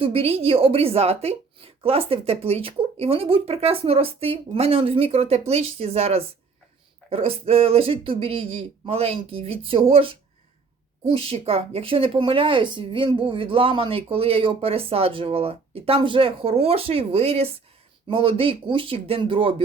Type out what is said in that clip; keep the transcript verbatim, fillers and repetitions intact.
Туберідії обрізати, класти в тепличку, і вони будуть прекрасно рости. В мене он в мікротепличці зараз лежить туберідій маленький від цього ж кущика. Якщо не помиляюсь, він був відламаний, коли я його пересаджувала. І там вже хороший виріс молодий кущик дендробіуму.